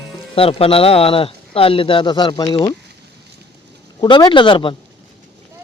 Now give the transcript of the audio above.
सरपणाला चालले तर आता सरपण घेऊन. कुठं भेटलं सरपण?